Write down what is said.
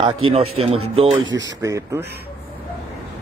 Aqui nós temos dois espetos.